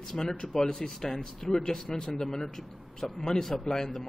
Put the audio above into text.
Its monetary policy stance through adjustments in the money supply in the.